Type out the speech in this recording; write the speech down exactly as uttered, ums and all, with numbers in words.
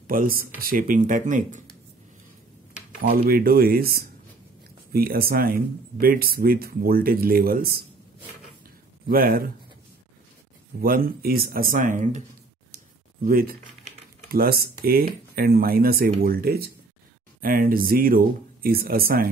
Pulse shaping technique. All we do is we assign bits with voltage levels, where one is assigned with plus A and minus A voltage and zero is assigned.